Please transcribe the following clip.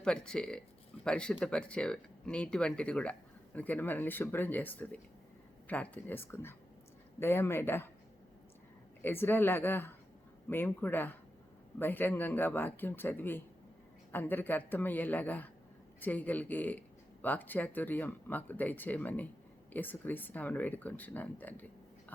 పరిశుద్ధపరిచే నీటి వంటిది కూడా. అందుకని మనల్ని శుభ్రం చేస్తుంది. ప్రార్థన చేసుకుందాం. దయామేడ, ఎజ్రాలాగా మేము కూడా బహిరంగంగా వాక్యం చదివి అందరికి అర్థమయ్యేలాగా చేయగలిగే వాక్చాతుర్యం మాకు దయచేయమని యేసుక్రీస్తు నామమున వేడుకొంచున్నాను తండ్రి.